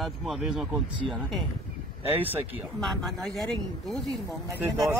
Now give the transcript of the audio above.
Que uma vez não acontecia, né? É. É isso aqui, ó. Mas nós éramos 12 irmãos, nós